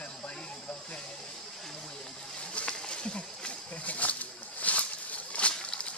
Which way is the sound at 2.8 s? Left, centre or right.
Left.